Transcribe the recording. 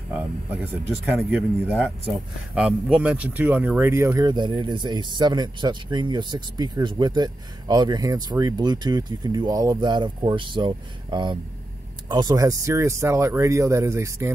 Like I said, just kind of giving you that. So we'll mention too on your radio here that it is a 7-inch touchscreen. You have 6 speakers with it, all of your hands-free, Bluetooth. You can do all of that, of course. So also has Sirius satellite radio. That is a standard.